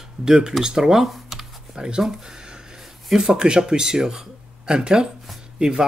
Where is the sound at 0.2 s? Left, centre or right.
Centre.